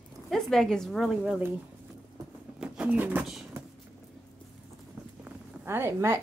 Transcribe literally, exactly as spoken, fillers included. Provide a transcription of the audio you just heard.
This bag is really, really huge. I didn't match.